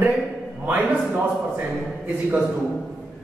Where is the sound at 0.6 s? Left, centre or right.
Right.